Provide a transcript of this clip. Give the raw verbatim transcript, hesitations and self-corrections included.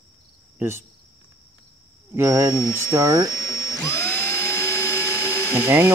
Just go ahead and start and angle.